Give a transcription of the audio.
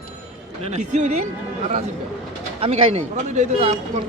কিছু ওই দিন আমি খাই নাই।